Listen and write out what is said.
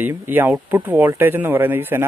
ഈ output voltage എന്ന് പറയുന്ന ഈ സെനാർ